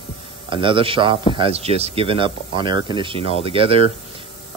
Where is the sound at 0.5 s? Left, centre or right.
Centre.